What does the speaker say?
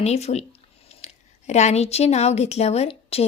फुल. राणीचे नाव घेतल्यावर.